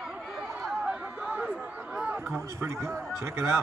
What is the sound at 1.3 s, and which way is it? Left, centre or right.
Chatter, right.